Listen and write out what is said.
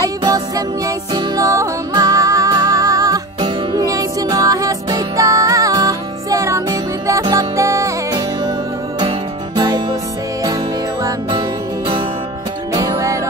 E você me ensinou a amar, me ensinou a respeitar, ser amigo e verdadeiro. Pai, você é meu amigo, meu herói.